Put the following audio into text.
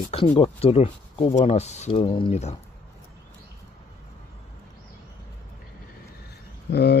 큰 것들을 꼽아놨습니다.